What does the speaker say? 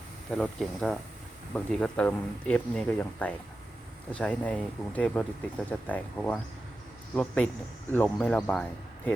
แต่รถเก๋งก็บางทีก็เติม F นี่ก็ยังแตก ถ้าใช้ในกรุงเทพรถติดๆก็จะแตก เพราะว่า รถติดลมไม่ระบายเหตุ